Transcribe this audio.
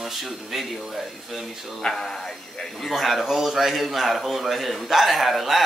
Shoot the video at, you feel me? So we gonna have the hoes right here, we gonna have the hoes right here. We gotta have the lab.